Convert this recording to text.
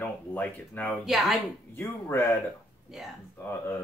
Don't like it. Now, you read